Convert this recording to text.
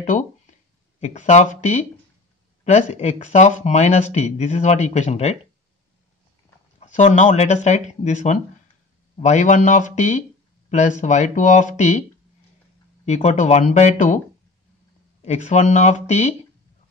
2 x of t plus x of minus t. This is what equation, right? So now let us write this one, y1 of t plus y2 of t equal to 1 by 2 x1 of t.